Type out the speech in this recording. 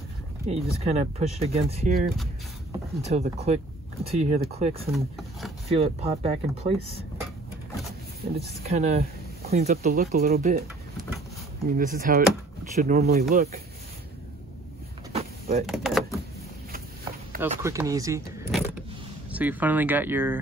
You just kind of push it against here until you hear the clicks and feel it pop back in place. And it just kind of cleans up the look a little bit. I mean, this is how it should normally look. But yeah, that was quick and easy. So you finally got your